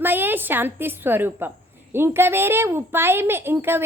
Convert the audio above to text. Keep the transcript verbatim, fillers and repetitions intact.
ఆత్మయే శాంతి స్వరూపం. ఇంకా వేరే ఉపాయమే ఇంకా.